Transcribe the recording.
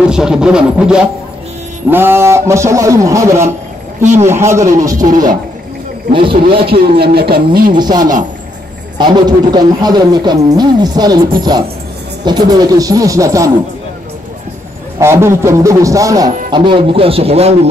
Sheikh Ibrahim amekuja na mashallah, hii muhadhara, hii mihadhara ina historia na historia yake ni ya miaka mingi sana, ambayo tumetoka muhadhara miaka mingi sana iliyopita, takriban miaka 20 25, ambayo nilikuwa mdogo sana, ambayo nilikuwa na shekhe wangu.